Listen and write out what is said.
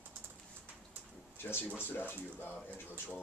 Jesse, what stood out to you about Angelo Chol?